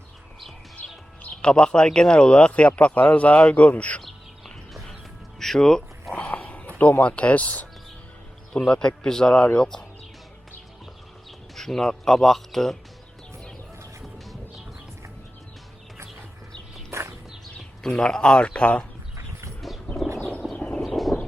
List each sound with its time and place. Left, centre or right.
1.2 s speech: left
4.0 s bird: centre
5.4 s speech: centre
6.1 s a sound: left
7.0 s speech: left
8.5 s a man's voice: centre
11.5 s speech: centre
16.9 s a sound: right
17.8 s a man's voice: centre
19.1 s livestock: right
20.6 s a sound: left
20.8 s a sound: centre